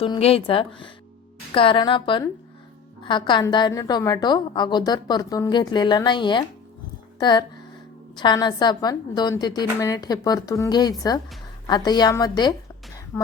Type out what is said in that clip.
घ्यायचा, कारण आपण हा कांदा आणि टोमॅटो अगोदर परतून घेतलेला नाही आहे. तर छान असं आपण 2 ते 3 मिनिट हे परतून घ्यायचं. आता यामध्ये